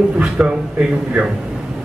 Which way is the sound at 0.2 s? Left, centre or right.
Centre.